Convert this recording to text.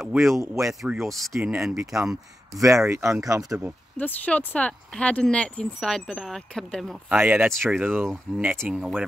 Will wear through your skin and become very uncomfortable. Those shorts had a net inside, but I cut them off. Ah, yeah, that's true. The little netting or whatever.